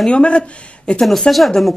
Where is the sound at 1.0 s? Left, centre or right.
Centre.